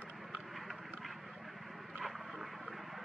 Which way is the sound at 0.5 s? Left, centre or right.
Centre.